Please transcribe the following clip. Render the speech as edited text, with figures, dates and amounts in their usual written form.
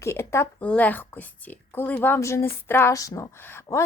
Етап легкості, коли вам вже не страшно,